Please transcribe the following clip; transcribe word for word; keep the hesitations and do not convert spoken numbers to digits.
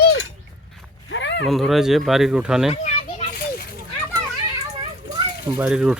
বন্ধুরা, এই যে বাড়ির উঠানে, বাড়ির।